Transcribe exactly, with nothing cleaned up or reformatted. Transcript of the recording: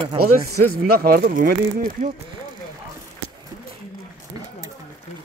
Hozir siz bundan xabardor bo'lmadingizmi, yo'q?